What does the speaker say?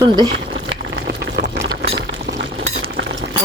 던데.